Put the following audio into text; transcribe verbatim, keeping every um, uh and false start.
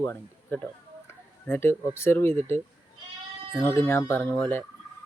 ആണെങ്കിൽ കേട്ടോ. എന്നിട്ട് ഒബ്സർവ് ചെയ്തിട്ട് നിങ്ങൾക്ക് ഞാൻ പറഞ്ഞ പോലെ.